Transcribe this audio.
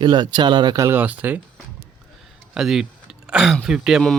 ఇలా చాలా రకాలుగా వస్తాయి. అది 50 mm.